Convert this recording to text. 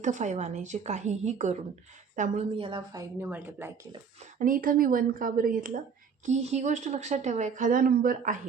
इथं फाईव्ह आणायचे काहीही करून, त्यामुळे मी याला फाईव्हने मल्टिप्लाय केलं. आणि इथं मी वन का बरं घेतलं की ही गोष्ट लक्षात ठेवा, एखादा नंबर आहे.